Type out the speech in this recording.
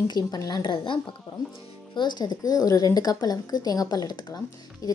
Cream பண்ணலான்றது தான் பார்க்க போகிறோம். ஃபர்ஸ்ட் அதுக்கு ஒரு 2 கப் அளவுக்கு தேங்காய் பால் எடுத்துக்கலாம். இது